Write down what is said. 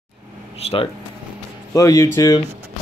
Start. Hello, YouTube.